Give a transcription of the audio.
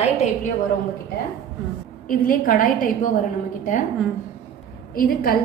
கடாய் டைப்லேயே வரும் உங்ககிட்ட. இதுலேயே கடாய் டைப்பும் வரும் நம்மக்கிட்ட. இது கல்.